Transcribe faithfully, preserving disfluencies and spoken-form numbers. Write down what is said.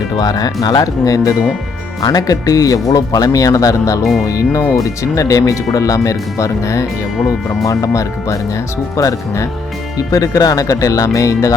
வரேன். நல்லா இருக்குங்க இந்த இதுவும். அணைக்கட்டு எவ்வளோ பழமையானதாக இருந்தாலும் இன்னும் ஒரு சின்ன டேமேஜ் கூட இல்லாமல் இருக்குது பாருங்கள். எவ்வளோ பிரம்மாண்டமாக இருக்குது பாருங்கள். சூப்பராக இருக்குங்க. இப்போ இருக்கிற அணைக்கட்டு எல்லாமே இந்த.